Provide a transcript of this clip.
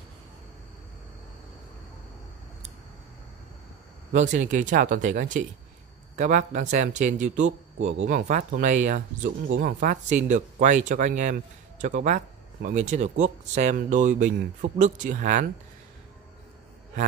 Vâng, xin kính chào toàn thể các anh chị, các bác đang xem trên YouTube của Gốm Hoàng Phát. Hôm nay Dũng Gốm Hoàng Phát xin được quay cho các anh em, cho các bác mọi miền trên Tổ quốc xem đôi bình Phúc Đức chữ Hán.